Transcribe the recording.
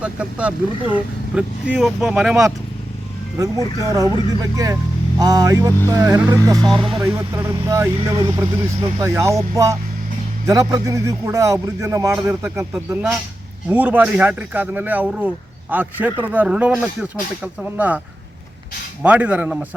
ತಕ್ಕಂಥ ಬಿರುದು ಪ್ರತಿಯೊಬ್ಬ ಮನೆ ಮಾತು. ರಘುಮೂರ್ತಿಯವರ ಅಭಿವೃದ್ಧಿ ಬಗ್ಗೆ ಆ 52ರಿಂದ 1952ರಿಂದ ಇಲ್ಲಿಯವರೆಗೂ ಪ್ರತಿನಿಧಿಸಿದಂಥ ಯಾವೊಬ್ಬ ಜನಪ್ರತಿನಿಧಿ ಕೂಡ ಅಭಿವೃದ್ಧಿಯನ್ನು ಮಾಡದಿರ್ತಕ್ಕಂಥದ್ದನ್ನು 3 ಬಾರಿ ಹ್ಯಾಟ್ರಿಕ್ ಆದಮೇಲೆ ಅವರು ಆ ಕ್ಷೇತ್ರದ ಋಣವನ್ನು ತೀರಿಸುವಂಥ ಕೆಲಸವನ್ನು ಮಾಡಿದ್ದಾರೆ ನಮ್ಮ.